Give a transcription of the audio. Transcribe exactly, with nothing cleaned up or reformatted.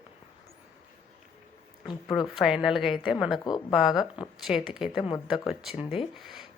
ఇప్పుడు ఫైనల్గా అయితే మనకు బాగా చేతికైతే ముద్దకు వచ్చింది.